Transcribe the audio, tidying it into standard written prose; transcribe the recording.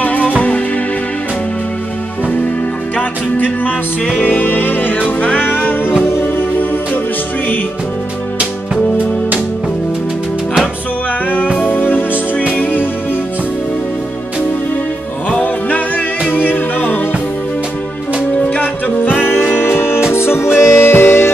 I've got to get myself out of the street. I'm so out in the streets all night long. I've got to find somewhere.